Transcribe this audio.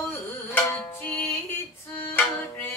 うちつれ。